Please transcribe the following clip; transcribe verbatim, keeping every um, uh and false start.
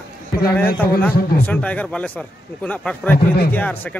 ᱫᱟᱲᱮᱭᱮᱱ ᱛᱟᱵᱚᱱᱟ mission tiger Balasore, ᱩᱱᱠᱩ ᱱᱟᱜ ᱯᱷᱟᱥᱴ ᱯᱨᱟᱭᱤᱡᱽ ᱠᱚ ᱤᱫᱤ ᱠᱮᱜᱼᱟ ᱟᱨ ᱥᱮᱠᱮᱱᱰ।